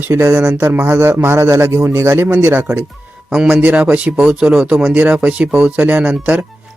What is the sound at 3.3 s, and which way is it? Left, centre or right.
Speech, centre.